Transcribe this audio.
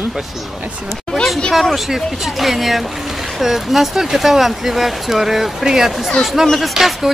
Спасибо. Спасибо. Очень хорошие впечатления. Настолько талантливые актеры. Приятно слушать. Нам эта сказка.